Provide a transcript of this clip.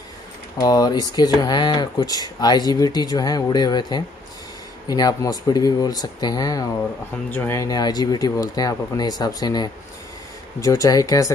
और इसके जो हैं कुछ IGBT जो हैं उड़े हुए थे, इन्हें आप मॉस्फेट भी बोल सकते हैं और हम जो है इन्हें IGBT बोलते हैं। आप अपने हिसाब से इन्हें जो चाहे कह सकते।